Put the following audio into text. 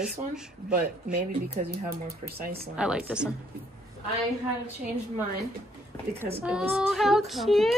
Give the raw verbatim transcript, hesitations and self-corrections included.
This one, but maybe because you have more precise lines. I like this one. I had to change mine because it was too Oh, how cute.